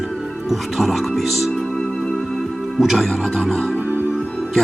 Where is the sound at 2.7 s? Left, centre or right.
Centre.